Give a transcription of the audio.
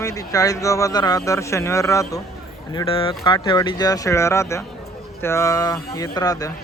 माहिती चाळीसगाव बाजार हा दर शनिवार राहतो आणि इकडं काठेवाडी ज्या शेळ्या राहत्या त्या येत राहत्या.